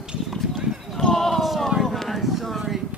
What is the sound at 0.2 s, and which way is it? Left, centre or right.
Clip-clop, centre.